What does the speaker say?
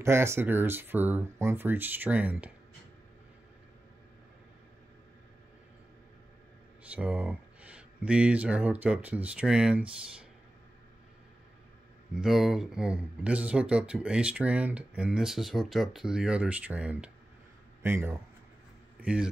Capacitors for one for each strand. So these are hooked up to the strands. This is hooked up to a strand, and this is hooked up to the other strand. Bingo.